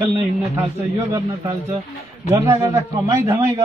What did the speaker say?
खेल्न हिँड्न थाल्छ, यो गर्न थाल्छ, गर्दा गर्दा कमाइ धमाइ।